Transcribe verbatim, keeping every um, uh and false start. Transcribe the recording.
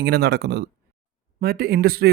ഇങ്ങനെ നടക്കുന്നത്. മറ്റ് ഇൻഡസ്ട്രി.